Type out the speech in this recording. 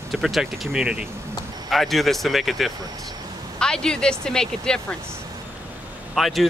To protect the community. I do this to make a difference. I do this to make a difference. I do